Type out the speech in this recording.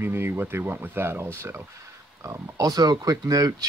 Community what they want with that also. Also, a quick note.